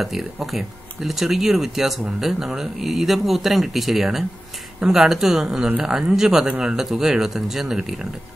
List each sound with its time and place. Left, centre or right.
0.0 s speech: centre